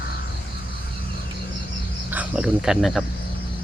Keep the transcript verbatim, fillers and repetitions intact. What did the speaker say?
มาลุ้นกันนะครับ